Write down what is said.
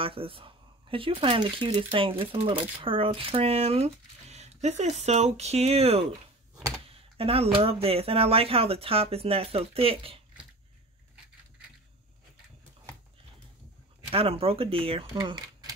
Boxes. Because you find the cutest things. There's some little pearl trim. This is so cute. And I love this. And I like how the top is not so thick. I done broke a deer.